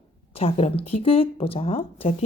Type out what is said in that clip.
자, 그럼 디귿 보자. 자,